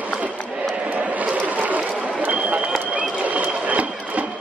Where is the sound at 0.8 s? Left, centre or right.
Right.